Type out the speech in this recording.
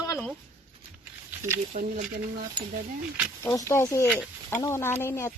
Ano? Hindi pa nilagyan ng lapida din. Tapos tayo si, ano, nanay ni at.